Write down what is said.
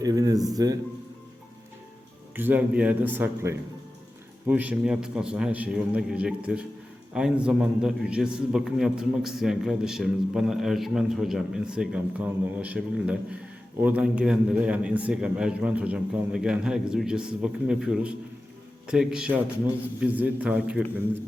Evinizde güzel bir yerde saklayın. Bu işlemi yaptıktan sonra her şey yoluna girecektir. Aynı zamanda ücretsiz bakım yaptırmak isteyen kardeşlerimiz bana Ercüment Hocam Instagram kanalına ulaşabilirler. Oradan gelenlere, yani Instagram Ercüment Hocam kanalına gelen herkese ücretsiz bakım yapıyoruz. Tek şartımız bizi takip etmeniz.